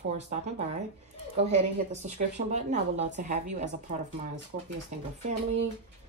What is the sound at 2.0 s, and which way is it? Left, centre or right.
Speech, right.